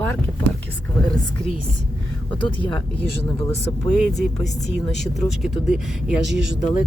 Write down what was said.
Парки, парки, сквери скрізь. Отут я їжджу на велосипеді постійно, ще трошки туди, я ж їжджу далеко.